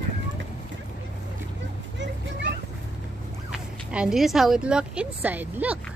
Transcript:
And this is how it looks inside. Look.